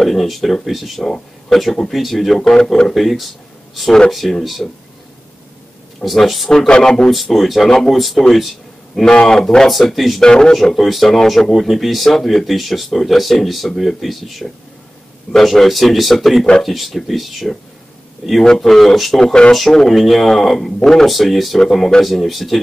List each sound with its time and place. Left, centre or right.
0.0 s speech: centre
6.0 s speech: centre
6.5 s speech: centre
7.1 s speech: centre
9.0 s speech: centre
10.2 s speech: centre
10.5 s speech: centre